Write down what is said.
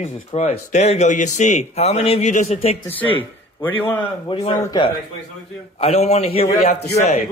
Jesus Christ. There you go. You see. How many of you does it take to see? Where do you wanna look at? Can I explain something to you? I don't want to hear what you have to say.